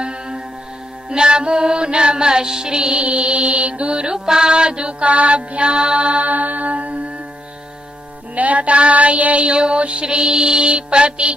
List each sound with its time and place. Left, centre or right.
0.0 s music: right
2.9 s music: right
4.1 s music: right
6.2 s mantra: right
8.4 s child singing: right
9.4 s music: right